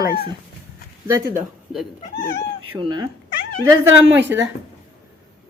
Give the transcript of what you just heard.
লাইছে। যাইতে দাও, যাইতে দাও, যাইতে দাও। শোনা, যাইতে, তোর আম্মু আইছে, যা।